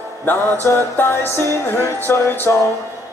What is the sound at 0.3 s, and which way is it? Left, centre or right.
Music, left.